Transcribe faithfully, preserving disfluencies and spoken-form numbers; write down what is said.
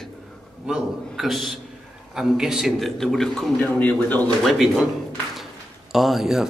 Well, because I'm guessing that they would have come down here with all the webbing on. Ah, yeah.